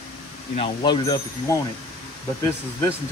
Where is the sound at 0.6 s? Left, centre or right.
Centre.